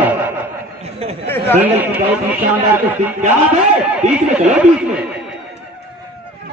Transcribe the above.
दंगल की बहुत ही शानदार कुश्ती, क्या बात है, बीच में चलो, बीच में।